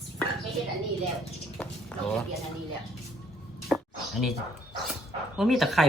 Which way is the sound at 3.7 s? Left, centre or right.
Centre.